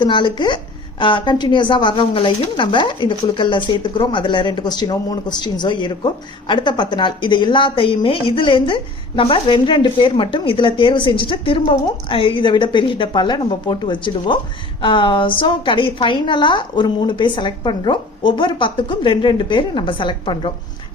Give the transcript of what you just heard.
நாளுக்கு கண்டினியூஸாக வர்றவங்களையும் நம்ம இந்த குழுக்களில் சேர்த்துக்கிறோம். அதில் 2 கொஸ்டினோ 3 கொஸ்டின்ஸோ இருக்கும். அடுத்த 10 நாள் இது எல்லாத்தையுமே இதுலேருந்து நம்ம ரெண்டு ரெண்டு பேர் மட்டும் இதில் தேர்வு செஞ்சுட்டு திரும்பவும் இதை விட பெரிய டப்பால நம்ம போட்டு வச்சுடுவோம். ஸோ ஃபைனலாக ஒரு 3 பேர் செலக்ட் பண்ணுறோம். ஒவ்வொரு 10க்கும் ரெண்டு ரெண்டு பேர் நம்ம செலக்ட் பண்ணுறோம்.